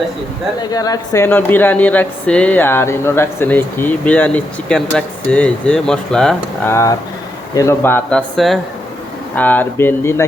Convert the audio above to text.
রাখছে, এনো বিরিয়ানি রাখছে, আর এনো রাখছে নাকি বিরিয়ানি চিকেন রাখছে, এই যে মশলা, আর এনো ভাত আছে, আর বেলি না।